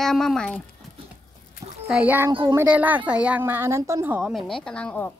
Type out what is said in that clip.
เอามาใหม่ สายยางครูไม่ได้ลากสายยางมาอันนั้นต้นหอมเห็นไหมกำลังออก